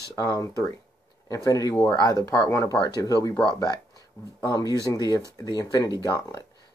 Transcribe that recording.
3. Infinity War, either part 1 or part 2, he'll be brought back using the Infinity Gauntlet.